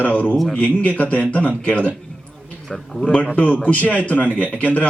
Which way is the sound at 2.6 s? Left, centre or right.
Centre.